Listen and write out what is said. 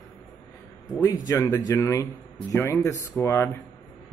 Please join the journey, join the squad.